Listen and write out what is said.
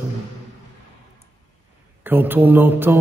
Quand on entend